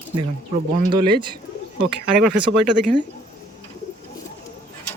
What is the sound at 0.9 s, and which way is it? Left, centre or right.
Speech, centre.